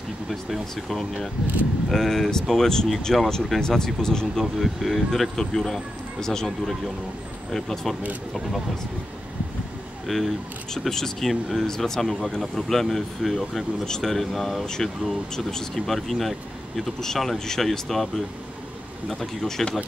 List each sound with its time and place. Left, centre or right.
0.3 s speech: centre
4.6 s speech: centre
10.0 s speech: centre
19.6 s speech: centre